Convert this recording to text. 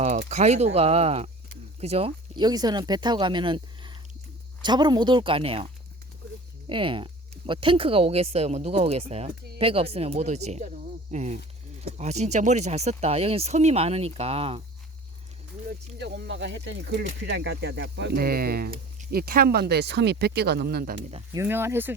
가의도가 그죠? 여기서는 배 타고 가면은 잡으러 못 올 거 아니에요. 예. 뭐 탱크가 오겠어요? 뭐 누가 오겠어요? 배가 없으면 못 오지. 예. 아, 진짜 머리 잘 썼다. 여긴 섬이 많으니까. 물론 친정 엄마가 했더니 글로 비란 갖다 나 빨고. 네. 이 태안반도에 섬이 100개가 넘는답니다. 유명한 해수.